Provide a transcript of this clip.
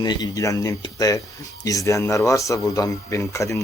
İlgilendiğim de izleyenler varsa buradan benim kadim.